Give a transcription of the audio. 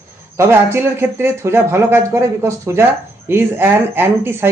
তবে আঁচিলের ক্ষেত্রে থুজা ভালো কাজ করে, because thuja is an anti.